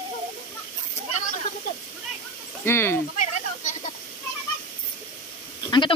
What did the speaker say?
Ang katong.